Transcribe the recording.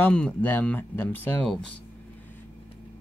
Them themselves.